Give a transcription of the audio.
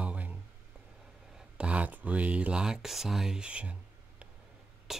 That relaxation.